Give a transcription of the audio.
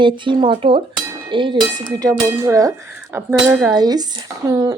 মেথি মটর এই রেসিপিটা বন্ধুরা আপনারা রাইস।